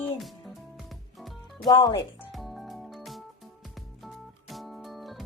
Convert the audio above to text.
Wallet.